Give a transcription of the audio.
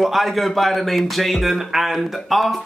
I go by the name Jaden, and after